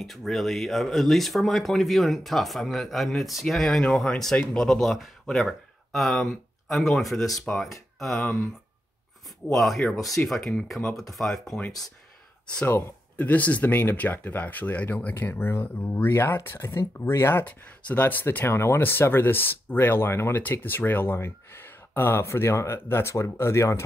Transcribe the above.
Really, at least from my point of view, and tough. It's, yeah, I know, hindsight and blah, blah, blah, whatever. I'm going for this spot. Well, here, we'll see if I can come up with the 5 points. So this is the main objective, actually. I can't remember. Riat, I think Riat. So that's the town. I want to sever this rail line. I want to take this rail line for the, that's what the Entente.